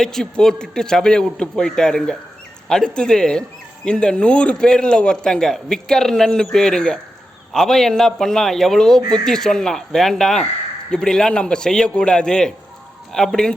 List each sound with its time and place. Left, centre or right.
0.0 s a man's voice: centre
9.0 s speech: right
9.2 s a man's voice: centre